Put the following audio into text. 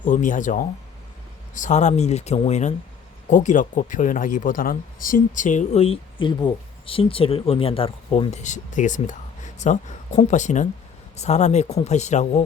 의미하죠. 사람일 경우에는 고기라고 표현하기보다는 신체의 일부, 신체를 의미한다고 보면 되겠습니다. 그래서 콩팥이는 사람의 콩팥이라고.